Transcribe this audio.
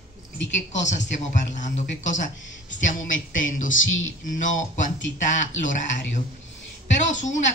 Di che cosa stiamo parlando, che cosa stiamo mettendo, sì, no, quantità, l'orario. Però su una